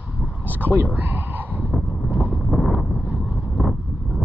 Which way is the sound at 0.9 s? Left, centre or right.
Right.